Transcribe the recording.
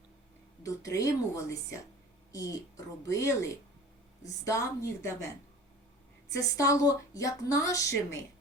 Дотримувалися і робили з давніх давен. Це стало як нашими.